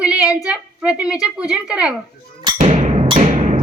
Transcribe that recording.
फुले यांच्या प्रतिमेचे पूजन करावं.